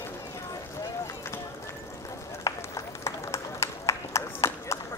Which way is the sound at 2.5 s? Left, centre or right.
Left.